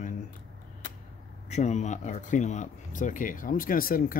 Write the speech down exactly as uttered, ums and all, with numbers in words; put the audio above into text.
And trim them up or clean them up. So okay, so I'm just gonna set them kind